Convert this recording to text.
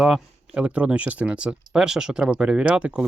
Електродної частини. Це перше, що треба перевіряти, коли.